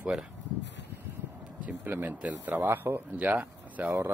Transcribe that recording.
Fuera. Simplemente el trabajo ya se ahorra.